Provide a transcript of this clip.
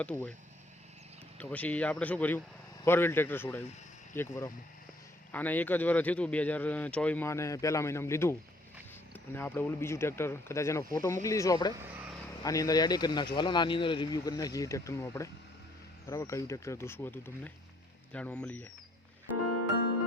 થતું હોય તો પછી આપણે શું કર્યું, four wheel tractor છોડાયું એક વર્ષમાં. આને એક જ વર્ષ થયું હતું, 2024માં અને પહેલા મહિનામાં લીધું. અને આપણે ઓલું બીજું ટ્રેક્ટર કદાચ એનો ફોટો મોકલી દઈશું આપણે, આની અંદર એડ કરી નાખશું. હાલો ને, આની અંદર રિવ્યૂ કરી નાખીએ ટ્રેક્ટરનું આપણે, બરાબર? કયું ટ્રેક્ટર હતું, શું હતું, તમને જાણવા મળી જાય.